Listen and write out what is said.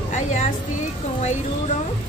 Ayasti con Wairuro.